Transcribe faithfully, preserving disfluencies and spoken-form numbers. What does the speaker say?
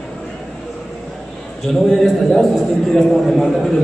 Yo no voy a ir hasta allá, ustedes tienen que ir hasta donde marca.